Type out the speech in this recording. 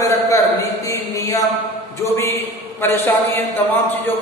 रखकर नीति नियम जो भी परेशानी है तमाम चीजों।